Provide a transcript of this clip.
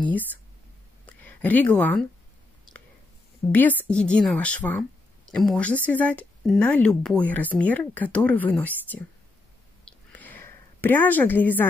Низ, реглан без единого шва можно связать на любой размер, который вы носите. Пряжа для вязания.